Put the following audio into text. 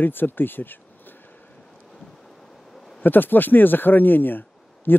30 тысяч. Это сплошные захоронения. Не